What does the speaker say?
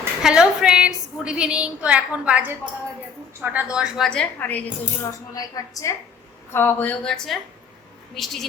Hello friends, good evening. তো এখন বাজে কটা বাজে? এখন 6টা 10 বাজে। আর এই যে তোজো রসমালাই খাচ্ছে, খাওয়া হয়েও গেছে। মিষ্টি।